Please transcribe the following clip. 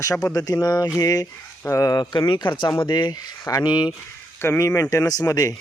अशा पद्धतीनं हे कमी खर्चामध्ये आणि कमी मेंटेनन्समध्ये.